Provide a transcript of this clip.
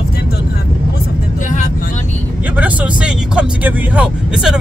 Of them don't have. Most of them don't have money. Yeah, but that's what I'm saying. You come together, you help. Instead of